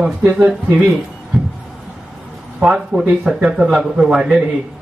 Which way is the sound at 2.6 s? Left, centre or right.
Centre.